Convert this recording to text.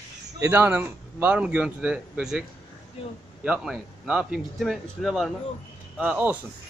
Eda Hanım, var mı görüntüde böcek? Yok. Yapmayın. Ne yapayım? Gitti mi? Üstünde var mı? Yok. Aa, olsun.